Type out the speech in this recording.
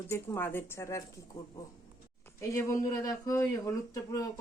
মাদের ছাড়া আর কি করব। এই যে বন্ধুরা দেখো, এই হলুদটা পুরো।